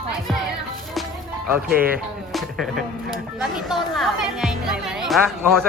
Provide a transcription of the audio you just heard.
โอเค แล้วพี่ต้นล่ะเป็นไงเหนื่อยไหม ฮะโง.